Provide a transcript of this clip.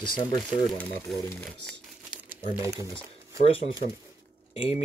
December 3rd when I'm uploading this, or making this. First one's from Amy.